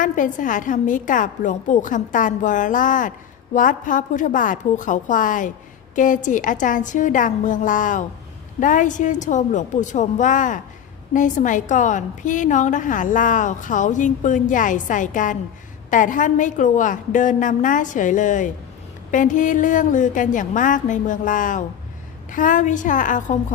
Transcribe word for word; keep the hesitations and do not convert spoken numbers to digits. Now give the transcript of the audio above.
านเป็นสหธรรมิกกับหลวงปู่คำตันวรราช วัดพระพุทธบาทภูเขาควาย เกจิอาจารย์ชื่อดังเมืองลาว ได้ชื่นชมหลวงปู่ชมว่า ในสมัยก่อนพี่น้องทหารลาวเขายิงปืนใหญ่ใส่กัน แต่ท่านไม่กลัวเดินนำหน้าเฉยเลย เป็นที่เลื่องลือกันอย่างมากในเมืองลาว ถ้าวิชาอาคมของ